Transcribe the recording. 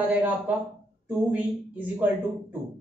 आ जाएगा आपका 2v is equal to 2।